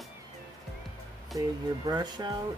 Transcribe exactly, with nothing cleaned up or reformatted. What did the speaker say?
Fan your brush out.